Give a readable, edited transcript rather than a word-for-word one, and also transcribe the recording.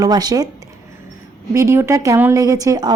ভালোবাসে। ভিডিওটা কেমন লেগেছে?